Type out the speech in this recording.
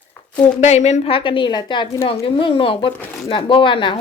ปลูกได้แม่นผักอันนี้ล่ะจ้าพี่น้องอยู่เมืองนอกบ่นะบ่ว่าหน้า